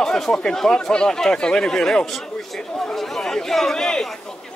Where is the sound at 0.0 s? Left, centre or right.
Centre.